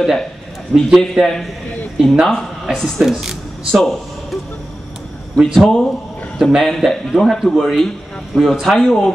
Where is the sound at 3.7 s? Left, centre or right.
Centre.